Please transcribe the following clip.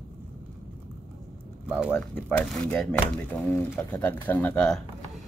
Bawat department guys, meron ditong tagsa-tagsang naka.